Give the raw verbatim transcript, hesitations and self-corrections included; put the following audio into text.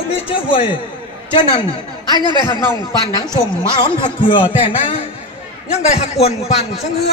มีเจ้าหวยเจ้านั่นไอ้ยังได้หักน้องปานหนังสมมาอ้อนหักเขือแต่หน้า ยังได้หักอวนปานสังเฮือ。